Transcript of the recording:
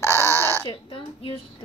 Don't touch it. Don't use.